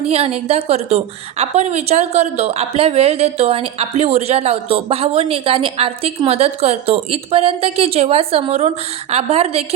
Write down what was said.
अनेकदा करतो. आपण विचार करतो, आपला वेळ देतो आणि आपली ऊर्जा लावतो, भावनिक आणि आर्थिक मदत करतो, इथपर्यंत की जेव्हा समोरून आभार देखील.